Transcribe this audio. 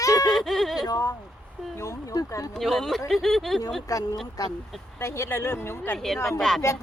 พี่น้อง ยุ้มยุ้มกัน ยุ้ม ยุ้มกันยุ้มกัน ได้เฮ็ดแล้วเริ่มยุ้มกัน เห็น พี่น้อง ประจา